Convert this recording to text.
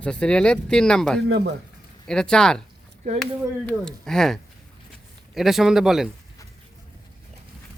আচ্ছা, সিরিয়ালের 3 number. 3 number. এটা 4। 4 নাম্বার এটা। হ্যাঁ, এটা সম্বন্ধে বলেন।